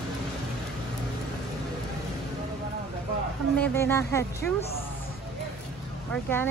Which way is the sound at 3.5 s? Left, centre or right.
Centre.